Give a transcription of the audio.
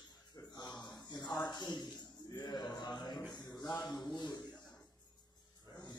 In Arcadia. Yeah. It was out in the woods.